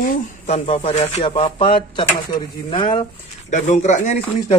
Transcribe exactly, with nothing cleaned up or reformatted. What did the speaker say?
tanpa variasi apa-apa, cat masih original, dan dongkraknya ini sini sudah.